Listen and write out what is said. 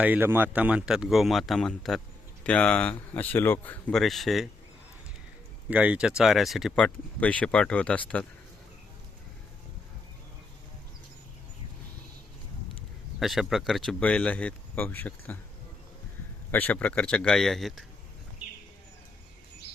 गाईला माता म्हणतात, गोमाता म्हणतात. त्या असे लोक बरेचसे गाईच्या चाऱ्यासाठी पैसे पाठवत असतात. अशा प्रकारचे बैल आहेत, पाहू शकता. अशा प्रकारच्या गायी आहेत.